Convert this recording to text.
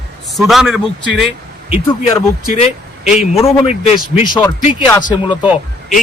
সুদানের বুক চিরে, ইথিওপিয়ার বুক চিরে এই মরুভূমির দেশ মিশর টিকে আছে মূলত।